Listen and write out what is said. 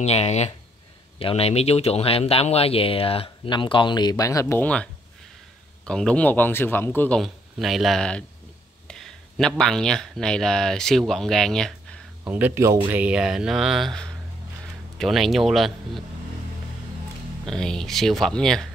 Nhà nha. Dạo này mấy chú chuộng 288 quá, về 5 con thì bán hết 4 rồi. Còn đúng một con siêu phẩm cuối cùng. Này là nắp bằng nha, này là siêu gọn gàng nha. Còn đít gù thì nó chỗ này nhô lên. Này, siêu phẩm nha.